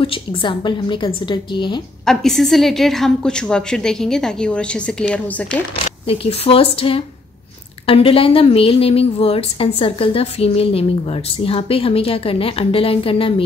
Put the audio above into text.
कुछ एग्जाम्पल हमने कंसिडर किए हैं। अब इसी से रिलेटेड हम कुछ वर्कशीट देखेंगे ताकि और अच्छे से क्लियर हो सके। देखिए, फर्स्ट है underline the male naming words and circle the female naming words. यहाँ पे हमें क्या करना है, अंडरलाइन करना है।